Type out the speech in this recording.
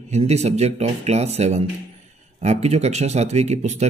Hindi subject of class 7th। आपकी जो कक्षा सातवीं की पुस्तक।